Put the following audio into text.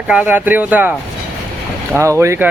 काल रात्री होता हा होळी.